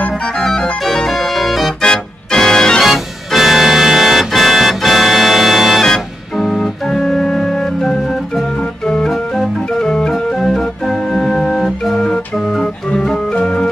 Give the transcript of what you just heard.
(no speech)